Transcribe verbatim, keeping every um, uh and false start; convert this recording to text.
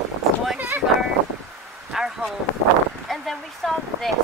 Going to our, our home, and then we saw this.